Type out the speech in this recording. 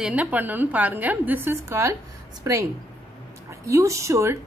என்ன பண்ணணும்னு பாருங்க. This is called spraying. You should.